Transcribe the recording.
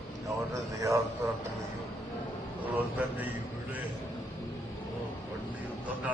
അവരുടെ സിയാറത്ത് നടത്തുകയും അതുപോലെ തന്നെ ഇവിടെ പണ്ട് യുദ്ധം.